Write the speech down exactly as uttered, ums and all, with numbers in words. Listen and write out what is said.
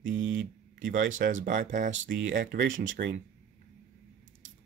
The device has bypassed the activation screen.